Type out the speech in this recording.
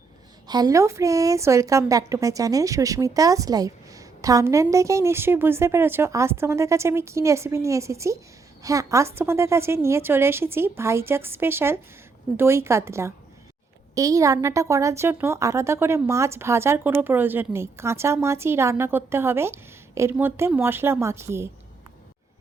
Hello friends, welcome back to my channel Susmita's life. Thumbnail দেখেই নিশ্চয়ই বুঝতে পেরেছো আজ তোমাদের কাছে আমি কী রেসিপি নিয়ে এসেছি। হ্যাঁ, আজ তোমাদের কাছে নিয়ে চলে এসেছি ভাইজাগ স্পেশাল দই কাতলা। এই রান্নাটা করার জন্য আলাদা করে মাছ ভাজার কোনো প্রয়োজন নেই, কাঁচা মাছই রান্না করতে হবে, এর মধ্যে মশলা মাখিয়ে।